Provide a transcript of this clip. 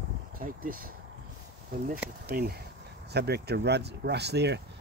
Take this from this, it's been subject to rust there.